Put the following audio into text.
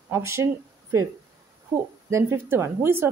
Option fifth. Then fifth one, who is